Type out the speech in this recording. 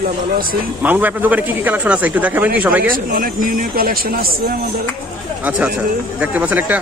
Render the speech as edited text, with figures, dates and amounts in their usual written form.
ভালো আছি। মামুন ভাই, আপনার দোকানে কি কি কালেকশন আছে একটু দেখাবেন কি সবাইকে? অনেক new new collection আসছে আমাদের। আচ্ছা আচ্ছা, দেখতে পাচ্ছেন একটা।